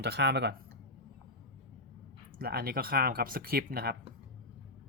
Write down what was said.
จะข้ามไปก่อน และอันนี้ก็ข้ามครับ skip นะครับ